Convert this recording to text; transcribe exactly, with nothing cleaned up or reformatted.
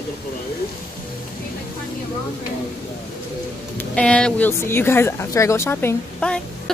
And we'll see you guys after I go shopping. Bye.